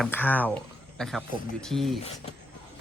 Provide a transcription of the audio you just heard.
ข้าวนะครับ ผมอยู่ที่